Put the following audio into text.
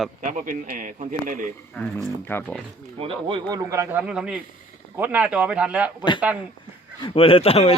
แต่ว่าเป็นคอนเทนต์ได้เลย อืมครับผม ผมจะโอ้ยโอ้ยลุงกำลังจะทำนู่นทำนี่กดหน้าจอไม่ทันแล้วก็จะตั้ง ว่าจะตั้งไว้